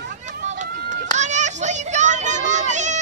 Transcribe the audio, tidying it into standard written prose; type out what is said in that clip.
Come on, Ashley, you got it! I love you!